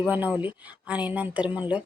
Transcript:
बनवली आणि नंतर म्हणलं.